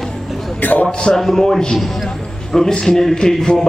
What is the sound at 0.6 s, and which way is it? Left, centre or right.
Speech, left.